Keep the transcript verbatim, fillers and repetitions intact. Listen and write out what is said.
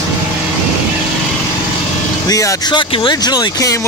The uh, truck originally came